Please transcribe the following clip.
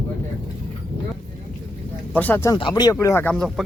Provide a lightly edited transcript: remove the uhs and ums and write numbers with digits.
પ્રસાદ છે ને તાબડીઓ પડ્યો હા, આમ તો.